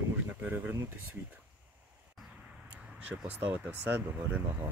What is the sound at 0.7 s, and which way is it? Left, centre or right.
Speech, right.